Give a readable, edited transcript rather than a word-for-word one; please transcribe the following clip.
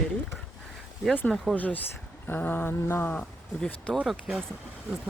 Рік. Я знаходжусь на вівторок. Я